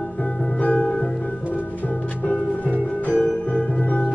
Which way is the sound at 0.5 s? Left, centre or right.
Left.